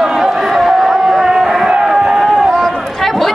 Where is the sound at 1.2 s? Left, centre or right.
Centre.